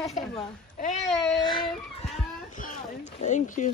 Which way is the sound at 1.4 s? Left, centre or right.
Centre.